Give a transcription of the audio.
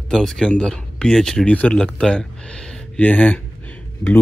उसके अंदर pH reducer लगता है। ये है ब्लू।